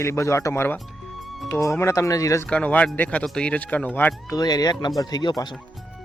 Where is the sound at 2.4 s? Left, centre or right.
Left.